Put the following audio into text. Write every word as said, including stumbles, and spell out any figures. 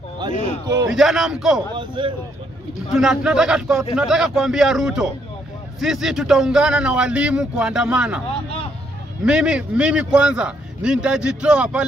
Vijana mko? Tuna, tunataka, tunataka kuambia Ruto, sisi tutaungana na walimu kuandamana. Mimi, mimi kwanza nitajitoa pale.